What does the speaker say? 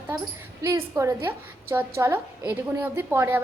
হবে, প্লিজ করে দিও। চলো এটুকুনি অবধি, পরে আবার।